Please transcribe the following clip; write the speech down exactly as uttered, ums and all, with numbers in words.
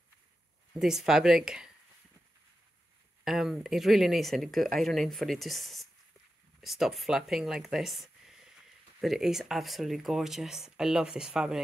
This fabric, um, it really needs a good ironing for it to s- stop flapping like this. But it is absolutely gorgeous. I love this fabric.